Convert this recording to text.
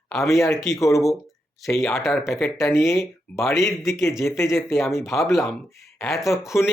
আমি আর কি করব? সেই আটার প্যাকেটটা নিয়ে বাড়ির দিকে যেতে যেতে আমি ভাবলাম, এতক্ষণে।